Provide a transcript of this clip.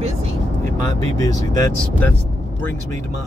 Busy. It might be busy. That's brings me to my